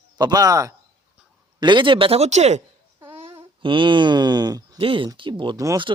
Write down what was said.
পাপা লেগেছে, ব্যথা করছে? দেখেছেন কি বদমাস।